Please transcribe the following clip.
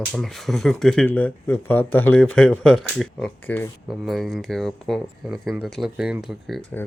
பண்ண போகிறது தெரியல. இதை பார்த்தாலே பயமாக இருக்குது. ஓகே, நம்ம இங்கே வைப்போம். எனக்கு இந்த இடத்துல பெயின் இருக்குது. சரி.